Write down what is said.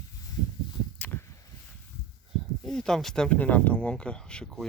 I tam wstępnie nam tą łąkę szykuje.